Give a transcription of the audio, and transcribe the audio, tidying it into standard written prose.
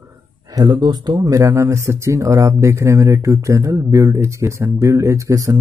Hello दोस्तों, मेरा नाम है सचिन और आप देख रहे हैं मेरे YouTube channel build education. Build education.